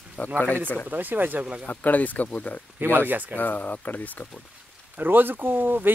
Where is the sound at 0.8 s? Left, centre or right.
Right.